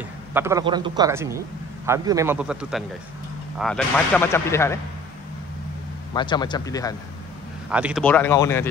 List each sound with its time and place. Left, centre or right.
0.3 s a man's voice: centre
6.1 s speech: centre
7.7 s speech: centre